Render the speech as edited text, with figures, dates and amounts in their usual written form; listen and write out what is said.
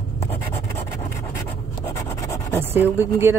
Let's see if we can get